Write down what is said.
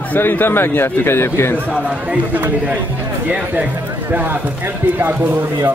Szerintem megnyertük egyébként. Gyertek, tehát az MTK kolónia.